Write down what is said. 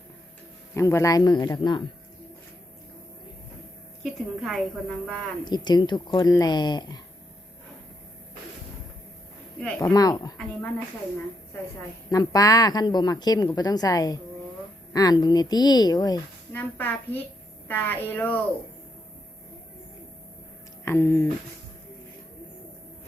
ยังบ่หลายมื้อดอกเนาะ คิดถึงใครคนทางบ้าน คิดถึงทุกคนแหละ เอื้อย ป้าเมา อันนี้มันนะใส่นะใส่ น้ำปลาคันบ่มักเข้มก็บ่ต้องใส่ โอ้ อ่านเบิ่งในตี้โอ้ย น้ำปลาพริกตาเอโล อัน